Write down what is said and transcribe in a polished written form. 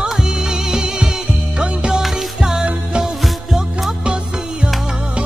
Koindoritan kou do koposion.